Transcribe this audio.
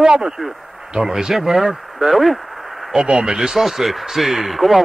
Monsieur. Dans le réservoir? Ben oui. Oh bon, mais l'essence, c'est... Comment?